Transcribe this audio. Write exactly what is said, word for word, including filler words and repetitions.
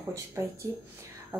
Хочет пойти.